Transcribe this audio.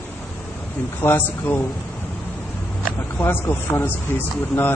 A classical frontispiece would not